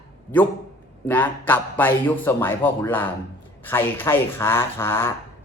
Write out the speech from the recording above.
ยุคนะกลับไปยุคสมัยพ่อขุนราม ใครไข้ค้าค้า